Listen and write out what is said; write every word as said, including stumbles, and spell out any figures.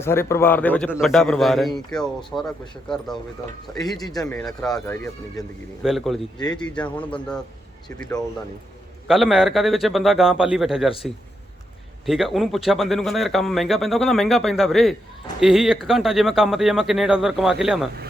ਸਾਰੇ ਪਰਿਵਾਰ ਦੇ ਵਿੱਚ ਵੱਡਾ ਦੁੱਧ, ਲੱਸੀ, ਪਰਿਵਾਰ ਹੈ। ਦਹੀਂ, ਘਿਓ, ਸਾਰਾ ਕੁਝ ਘਰ ਦਾ ਹੋਵੇ ਤਾਂ ਇਹੀ ਚੀਜ਼ਾਂ ਮੇਨ ਆ, ਖੁਰਾਕ ਆ ਇਹਦੀ ਆਪਣੀ ਜ਼ਿੰਦਗੀ ਦੀਆਂ। ਬਿਲਕੁਲ ਜੀ। ਜੇ ਇਹ ਚੀਜ਼ਾਂ ਹੁਣ ਬੰਦਾ ਛੇਤੀ ਡੋਲਦਾ ਨਹੀਂ। ਕੱਲ ਅਮਰੀਕਾ ਦੇ ਵਿੱਚ ਬੰਦਾ ਗਾਂ ਪਾਲੀ ਬੈਠਾ ਜਰਸੀ, ਠੀਕ ਹੈ। ਉਹਨੂੰ ਪੁੱਛਿਆ ਬੰਦੇ ਨੂੰ, ਕਹਿੰਦਾ ਯਾਰ ਕੰਮ ਮਹਿੰਗਾ ਪੈਂਦਾ? ਉਹ ਕਹਿੰਦਾ ਮਹਿੰਗਾ ਪੈਂਦਾ ਵੀਰੇ, ਇਹੀ ਇੱਕ ਘੰਟਾ ਜੇ ਮੈਂ ਕੰਮ ਤੇ ਜਾਵਾਂ, ਕਿੰਨੇ ਡਾਲਰ ਕਮਾ ਕੇ ਲਿਆਵਾਂ।